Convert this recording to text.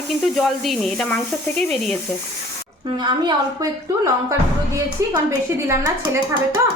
কিন্তু জল দিইনি, এটা মাংস থেকেই বেরিয়েছে। আমি অল্প একটু লঙ্কার গুঁড়ো দিয়েছি, কারণ বেশি দিলাম না, ছেলে খাবে তো।